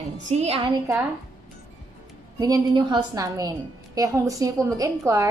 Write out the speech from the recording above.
Si Anika, ganyan din yung house namin. Kaya kung gusto niyo po mag-inquire,